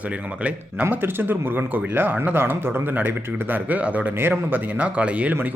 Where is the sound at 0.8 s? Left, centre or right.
Right.